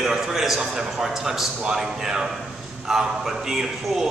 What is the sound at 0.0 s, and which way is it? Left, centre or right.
A man's voice, centre.